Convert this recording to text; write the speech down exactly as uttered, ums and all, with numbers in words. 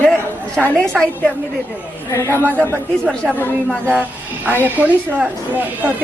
हे शालेय साहित्य मी देते, कारण का माझा बत्तीस वर्षापूर्वी माझा एकोणीस.